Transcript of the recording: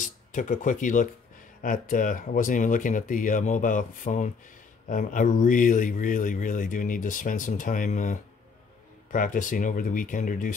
Took a quickie look at, I wasn't even looking at the mobile phone. I really, really, really do need to spend some time practicing over the weekend or do